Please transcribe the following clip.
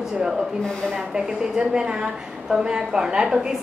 જ અભિનંદન આપ્યા કે તેજલબેન, આ તમે આ કર્ણાટકી.